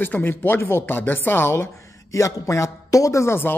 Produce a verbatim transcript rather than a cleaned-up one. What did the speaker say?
Também podem voltar dessa aula e acompanhar todas as aulas.